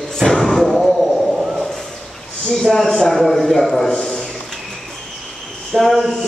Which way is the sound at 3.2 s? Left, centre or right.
Centre.